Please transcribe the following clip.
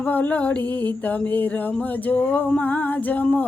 વલડી તમે રમજો માં.